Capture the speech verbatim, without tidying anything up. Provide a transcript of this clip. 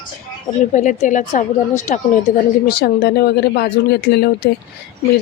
पण मी पहिले तेलात साबुदाणेच टाकून घेते, कारण की मी शेंगदाणे वगैरे भाजून घेतलेले होते. मिर.